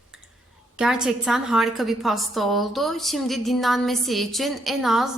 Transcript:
Gerçekten harika bir pasta oldu. Şimdi dinlenmesi için en az